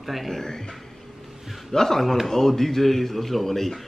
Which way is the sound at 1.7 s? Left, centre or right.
Centre.